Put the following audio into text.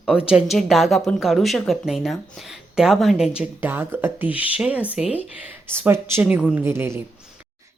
ज्यांचे डाग आपण काढू शकत नाही ना, त्या भांड्यांचे डाग अतिशय असे स्वच्छ निघून गेलेले.